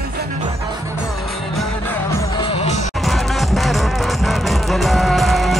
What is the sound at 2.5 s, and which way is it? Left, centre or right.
Music, left.